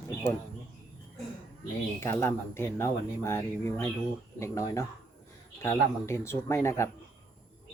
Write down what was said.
ทุกคน นี่ข้าวหลามบางเทนเนาะวันนี้มารีวิวให้ดูเล็กน้อยเนาะ ข้าวหลามบางเทนสูตรไหมนะครับ